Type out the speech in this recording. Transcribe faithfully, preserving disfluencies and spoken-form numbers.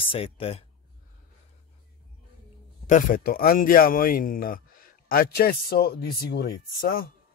Sette. Perfetto, andiamo in accesso di sicurezza.